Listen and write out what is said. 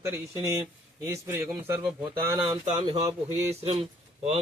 ఈశిని ఈశ్వరయుగం సర్వభూతానాం తామిహోపుహీశ్రీం. ఓం.